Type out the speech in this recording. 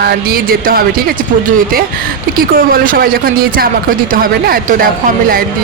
দিয়ে যেতে হবে, ঠিক আছে, পুজো দিতে। তো কী করবো বলো, সবাই যখন দিয়েছে আমাকেও দিতে হবে না। তো দেখো আমি লাইন দিয়ে।